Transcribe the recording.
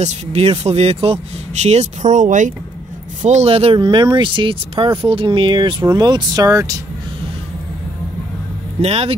This beautiful vehicle. She is pearl white, full leather, memory seats, power folding mirrors, remote start, navigation.